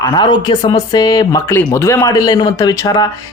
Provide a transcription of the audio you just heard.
ಅನಾರೋಗ್ಯ ಸಮಸ್ಯೆ, ಮಕ್ಕಳಿಗೆ ಮದುವೆ ಮಾಡಿಲ್ಲ ಎನ್ನುವಂಥ ವಿಚಾರ.